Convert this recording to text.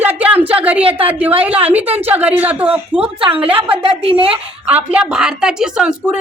ते आमच्या घरी येतात, दिवाळीला आम्ही त्यांच्या घरी जातो. खूप चांगल्या पद्धतीने आपल्या भारताची संस्कृती.